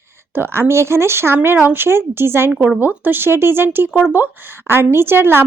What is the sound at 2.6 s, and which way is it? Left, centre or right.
A woman's voice, right.